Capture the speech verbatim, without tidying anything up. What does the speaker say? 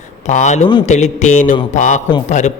பாலும் தெளித்தேனும் பாகும் பருப்பும்.